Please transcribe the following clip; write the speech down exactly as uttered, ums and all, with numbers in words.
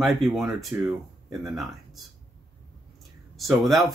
Might be one or two in the nines. So without